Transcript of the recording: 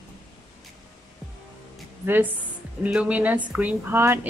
This luminous green part